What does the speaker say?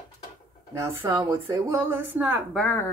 Now some would say, well, it's not burnt.